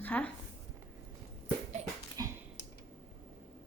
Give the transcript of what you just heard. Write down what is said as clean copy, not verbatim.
คะ